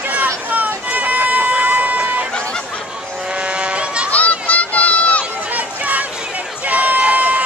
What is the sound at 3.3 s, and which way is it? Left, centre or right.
Goat, right.